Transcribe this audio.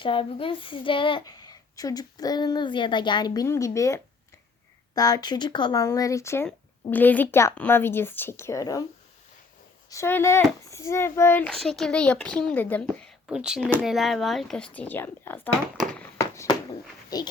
Bugün sizlere çocuklarınız ya da yani benim gibi daha çocuk olanlar için bilezik yapma videosu çekiyorum. Şöyle size böyle şekilde yapayım dedim. Bu içinde neler var göstereceğim birazdan. Şimdi ilk